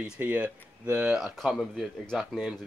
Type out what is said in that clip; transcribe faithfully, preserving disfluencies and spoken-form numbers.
Here, the I can't remember the exact names of